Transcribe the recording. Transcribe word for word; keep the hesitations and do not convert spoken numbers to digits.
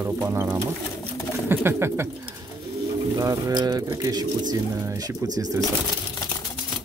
O panoramă. Dar cred că e și puțin, și puțin stresat.